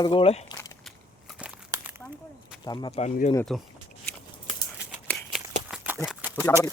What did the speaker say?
गोळ आहे. थांबा, पान घेऊन येतो.